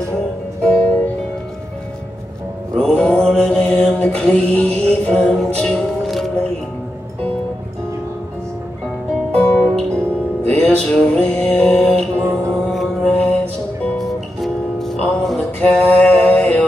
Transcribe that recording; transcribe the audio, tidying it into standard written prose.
Rolling in the Cleveland to the lake. There's a red moon rising on the Cuyahoga.